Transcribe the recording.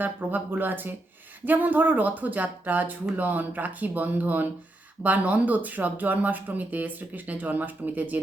প্রভাবগুলো আছে। যেমন ধরো রথযাত্রা, ঝুলন, রাখি বন্ধন বা নন্দোৎসব, জন্মাষ্টমীতে, শ্রীকৃষ্ণের জন্মাষ্টমীতে যে